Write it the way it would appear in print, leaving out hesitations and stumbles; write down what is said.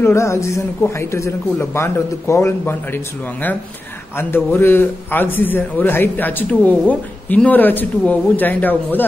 ஆக்சிஜனுக்கும் ஹைட்ரஜனுக்கும் உள்ள பாண்டை வந்து covalent bond அப்படின்னு சொல்லுவாங்க. அந்த ஒரு ஆக்சிஜன் ஒரு H2Oவும் இன்னொரு H2Oவும் ஜாயிண்ட் ஆகும்போது.